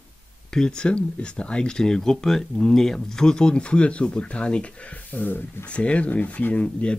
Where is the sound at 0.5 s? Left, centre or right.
Centre; by 5.7 s left.